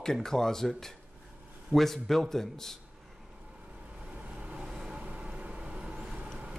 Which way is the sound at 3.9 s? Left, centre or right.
Right.